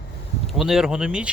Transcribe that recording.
Вони ергономічні.